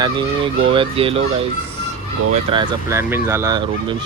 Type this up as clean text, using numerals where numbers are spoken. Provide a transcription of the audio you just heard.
आणि गोव्यात गेलो गाईज. गोव्यात राहायचा प्लॅन बिन झाला, रूम बिम.